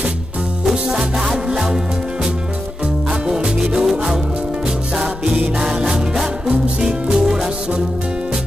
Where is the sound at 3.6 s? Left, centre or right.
Centre.